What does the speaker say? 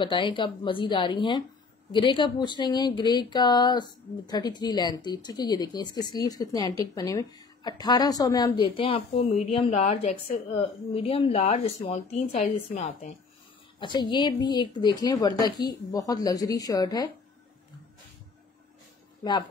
बताएं कब मजीद आ रही हैं। ग्रे का पूछ रही हैं, ग्रे का 33 लेंथ थी, ठीक है। ये देखिए इसके स्लीव्स कितने एंटिक बने हुए। 1800 में हम देते हैं आपको। Medium large XL, medium large small, 3 size इसमें आते हैं। अच्छा ये भी एक देख लें, वर्दा की बहुत लग्जरी शर्ट है। मैं आपको।